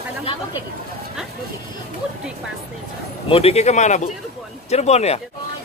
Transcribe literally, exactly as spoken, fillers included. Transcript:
Nggak mudik? Hah? Mudik. Mudik pasti. Mudiknya kemana, Bu? Cirebon. Cirebon ya?